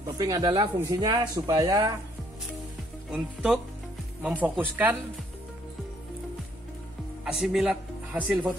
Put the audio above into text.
Topeng adalah fungsinya supaya untuk memfokuskan asimilat hasil foto.